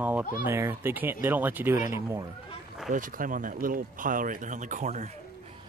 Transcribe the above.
All up in there. They don't let you do it anymore. They let you climb on that little pile right there on the corner.